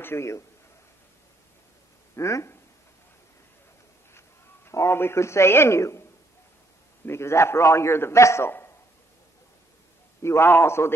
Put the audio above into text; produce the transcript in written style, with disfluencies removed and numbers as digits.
To you. Or we could say in you, because after all, you're the vessel. You are also the